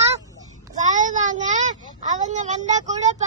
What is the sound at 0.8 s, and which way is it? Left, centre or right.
Speech, right.